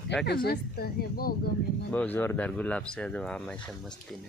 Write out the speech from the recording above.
બાકી છે? મસ્ત છે, બહુ ગમે મને. બહુ જોરદાર ગુલાબ છે જો, આમાં છે મસ્તીને.